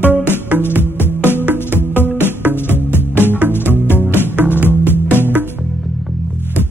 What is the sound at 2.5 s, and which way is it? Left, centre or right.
Music, left.